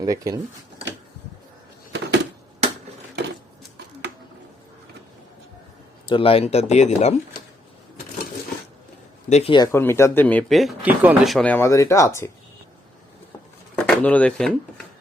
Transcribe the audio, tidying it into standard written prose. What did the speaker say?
দেখেন, তো লাইনটা দিয়ে দিলাম। দেখি এখন মিটার দিয়ে মেপে কি কন্ডিশনে আমাদের এটা আছে। বন্ধুরা দেখেন।